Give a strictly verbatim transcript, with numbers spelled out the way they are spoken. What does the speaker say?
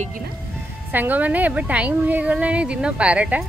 ସାଙ୍ଗମାନେ, ଏବେ ଟାଇମ୍ ହେଇଗଲାଣି ଦିନ ବାରଟା।